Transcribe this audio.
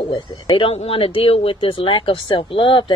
With it. They don't want to deal with this lack of self-love that